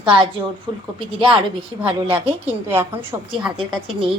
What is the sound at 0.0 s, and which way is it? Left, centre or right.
A woman's voice, right.